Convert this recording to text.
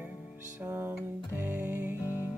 Someday.